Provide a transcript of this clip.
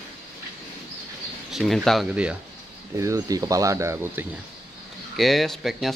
Simental gitu ya. Itu di kepala ada putihnya. Oke, speknya